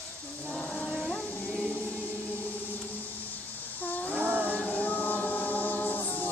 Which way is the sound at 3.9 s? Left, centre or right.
Left.